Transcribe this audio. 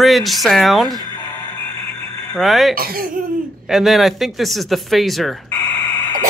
Bridge sound, right? And then I think this is the phaser.